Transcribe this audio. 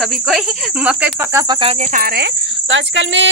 सभी कोई मकई पका पका के खा रहे हैं। तो आजकल मैं।